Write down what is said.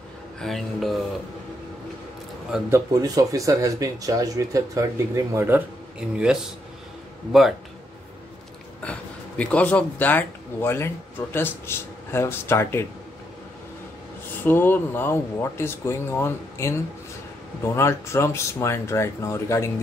And the police officer has been charged with a third degree murder in US. But because of that, violent protests have started. So now what is going on in Donald Trump's mind right now regarding